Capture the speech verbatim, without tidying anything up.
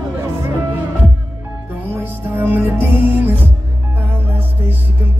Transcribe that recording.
Don't waste time on your demons. Find that space you can.